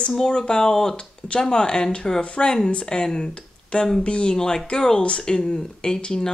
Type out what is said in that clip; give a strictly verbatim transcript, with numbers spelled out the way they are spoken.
It's more about Gemma and her friends and them being like girls in eighteen.